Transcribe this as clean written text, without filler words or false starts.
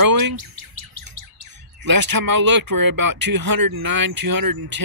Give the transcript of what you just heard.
Growing. Last time I looked, we're about 209, 210.